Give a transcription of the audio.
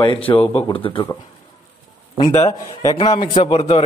பயிற்சி வகுப்பை கொடுத்துட்ருக்கோம். இந்த எக்கனாமிக்ஸை பொறுத்த